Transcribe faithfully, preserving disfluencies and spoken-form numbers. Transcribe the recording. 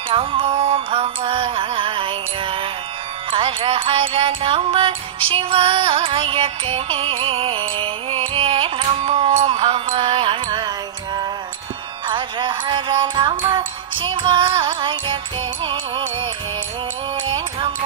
नमो भवाय हर हर नमः शिवाय ते नमो भवाय हर हर नमः शिवाय ते नमो।